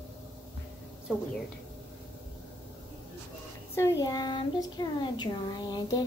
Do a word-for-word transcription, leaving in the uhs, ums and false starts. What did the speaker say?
So weird. So yeah, I'm just kind of drawing. I did.